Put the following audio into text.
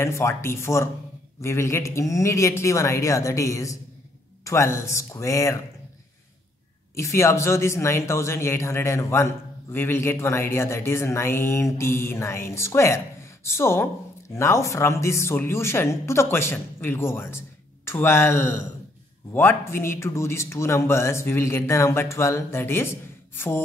44. We will get immediately one idea, that is 12 square. If we observe this 9801, we will get one idea, that is 99 square. So now from this solution to the question, we'll go once. 12. What we need to do these two numbers, we will get the number 12, that is 4.